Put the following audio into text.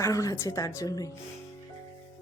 কারণ আছে তার জন্যই।